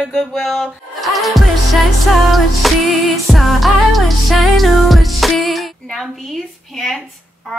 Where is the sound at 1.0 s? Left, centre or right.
Centre.